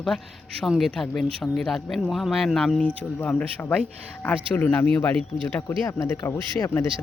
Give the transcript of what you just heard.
সঙ্গে থাকবেন, সঙ্গে রাখবেন, মহামায়ার নাম নিয়ে চলবো আমরা সবাই। আর চলুন আমিও বাড়ির পুজোটা করি, আপনাদেরকে অবশ্যই আপনাদের সাথে।